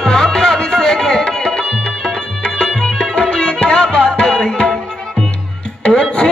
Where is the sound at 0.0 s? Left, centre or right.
Centre.